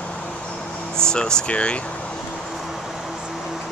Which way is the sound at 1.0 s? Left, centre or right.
Centre.